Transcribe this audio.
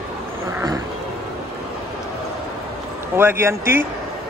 اوہ ہیگی آنٹی۔